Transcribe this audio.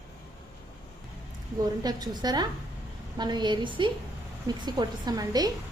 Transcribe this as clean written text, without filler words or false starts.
గోరింటాకు చూసారా, మనం ఏరిసి మిక్సీ కొట్టేసామండి.